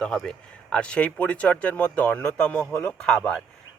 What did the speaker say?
হবে। আর সেই পরিচর্যার মধ্যে অন্যতম হলো খাবার।